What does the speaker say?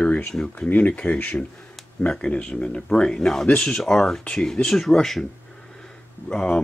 New communication mechanism in the brain. Now, this is RT. This is Russian.